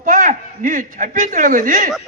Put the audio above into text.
ನೀ ಚಪ್ಪಿ ತಿಳಗದಿ.